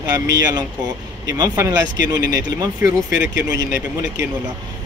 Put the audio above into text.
miŋ ye a loŋ ko i maŋ finalize ke noo ɲiŋ na, itelu maŋ feere wo feere ke noo ɲiŋ na, i be muŋ ne ke noo la.